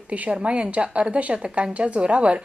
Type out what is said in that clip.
दीप्ती शर्मा यांच्या अर्धशतकांच्या जोरावर.